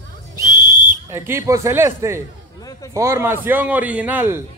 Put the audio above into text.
Equipo celeste, formación original.